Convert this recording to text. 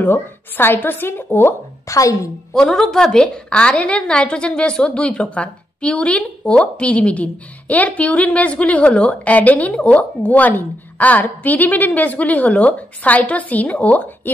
হল সাইটোসিন ও থাইমিন। অনুরূপভাবে আরএনএর নাইট্রোজেন বেসও দুই প্রকার, পিউরিন ও পিরিমিডিন। এর পিউরিন বেসগুলি হল অ্যাডেনিন ও গুয়ানিন, আর পিরিমিডিন বেসগুলি হল সাইটোসিন ও।